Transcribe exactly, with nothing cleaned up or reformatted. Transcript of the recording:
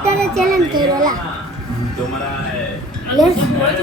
અત્યારે ચેલેન્જ કર્યો લા. લે.